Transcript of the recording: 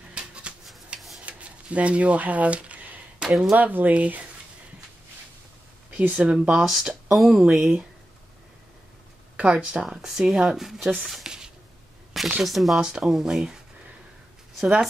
Then you will have a lovely piece of embossed only cardstock. See how it's just embossed only. So that's